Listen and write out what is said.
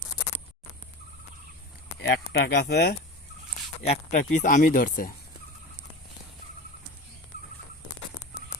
একটা গাছে একটা পিস আমি ধরছে।